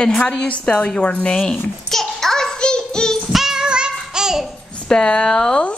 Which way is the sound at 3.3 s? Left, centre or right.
Centre.